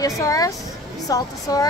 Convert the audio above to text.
Saltasaurus, Saltasaurus.